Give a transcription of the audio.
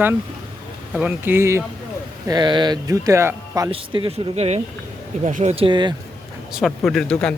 এমনকি জুতা পালিশ থেকে শুরু করে এপাশে হচ্ছে চটপটির দোকান।